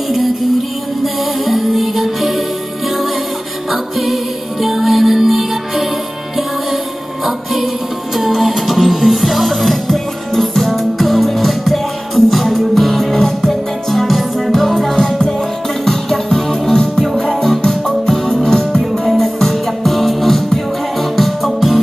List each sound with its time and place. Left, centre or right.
0.1 s music: centre
3.7 s music: centre
8.2 s music: centre
15.0 s music: centre